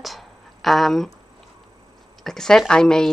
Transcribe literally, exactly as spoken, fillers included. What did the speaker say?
Um, like I said, I made